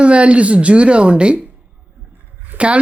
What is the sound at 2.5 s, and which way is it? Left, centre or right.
Speech, right.